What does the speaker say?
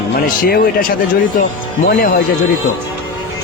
মানে সেও এটার সাথে জড়িত, মনে হয় যে জড়িত।